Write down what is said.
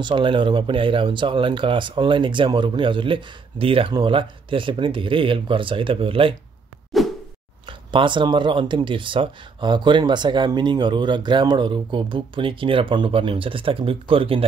अनलाइनहरूमा पनि आइरहेको हुन्छ। Online class, online एक्जामहरू पनि हजुरले दिइराख्नु होला, त्यसले पनि धेरै हेल्प गर्छ है तपाईँहरूलाई। 5 नम्बर र अन्तिम टिप्स छ, कोरियन भाषाका मिनिङहरू र ग्रामरहरूको बुक पनि किनेर पढ्नुपर्ने हुन्छ। त्यस्ता बुकहरू किन्दा।